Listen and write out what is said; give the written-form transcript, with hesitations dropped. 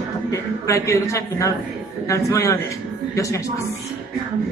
勝ってフライ級のチャンピオンになるつもりなので、よろしくお願いします。